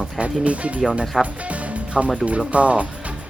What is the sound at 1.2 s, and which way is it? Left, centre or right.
Music, right.